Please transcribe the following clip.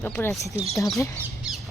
কাপড় আছে, তুলতে হবে।